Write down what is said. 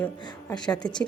আর সাথে ছিল।